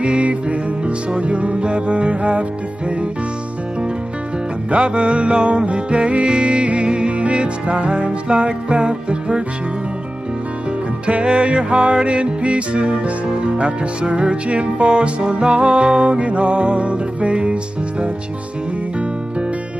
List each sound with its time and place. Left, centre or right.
0.0 s music: right
4.6 s music: right
11.1 s music: right